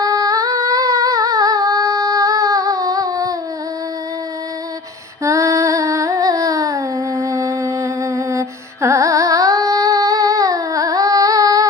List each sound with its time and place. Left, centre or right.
0.0 s singing: right
5.2 s singing: right